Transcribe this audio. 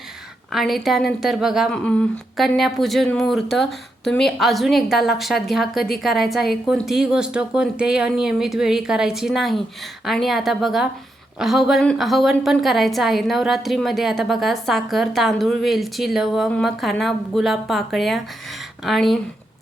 आणि त्यानंतर बघा, कन्यापूजन मुहूर्त तुम्ही अजून एकदा लक्षात घ्या कधी करायचा आहे. कोणतीही गोष्ट कोणत्याही अनियमित वेळी करायची नाही. आणि आता बघा, हवन पण करायचं आहे नवरात्रीमध्ये. आता बघा, साखर, तांदूळ, वेलची, लवंग, मखाना, गुलाब पाकळ्या आणि.